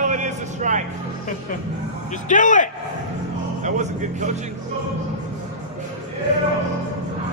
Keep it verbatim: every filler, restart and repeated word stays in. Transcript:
It is a strike. Just do it! That wasn't good coaching.